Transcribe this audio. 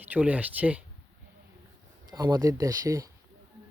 চলে আসছে আমাদের দেশে।